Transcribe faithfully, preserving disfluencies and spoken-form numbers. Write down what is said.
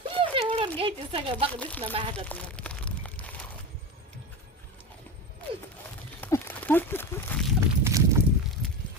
उडून घ्यायचे सगळं बघ दिसलं माझ्या हातात मग.